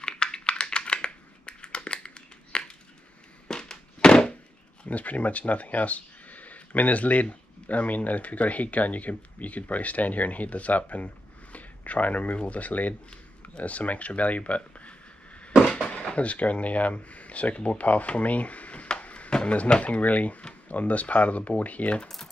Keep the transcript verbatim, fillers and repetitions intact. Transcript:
And there's pretty much nothing else. I mean, there's lead. I mean, if you've got a heat gun, you could you could probably stand here and heat this up and try and remove all this lead. There's some extra value, but I'll just go in the um, circuit board pile for me. And there's nothing really on this part of the board here.